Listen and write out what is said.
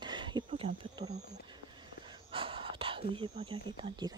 이쁘게 안 폈더라고요. 다 의지박약이다. 네가.